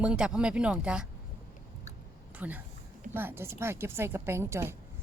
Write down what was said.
เบิ่งจ้ะพ่อแม่พี่น้องจ้า พู้นน่ะ มาจะสิพาเก็บใส่กระแป๋งจอย